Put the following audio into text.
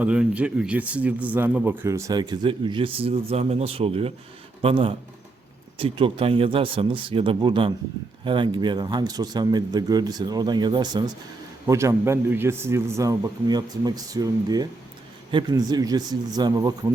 Önce ücretsiz yıldızname bakıyoruz herkese. Ücretsiz yıldızname nasıl oluyor? Bana TikTok'tan yazarsanız ya da buradan herhangi bir yerden, hangi sosyal medyada gördüyseniz oradan yazarsanız, hocam ben de ücretsiz yıldızname bakımı yaptırmak istiyorum diye, hepinize ücretsiz yıldızname bakımını